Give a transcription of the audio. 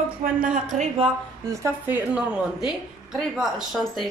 بحكم انها قريبه للكافي النورماندي، قريبه لل chantier.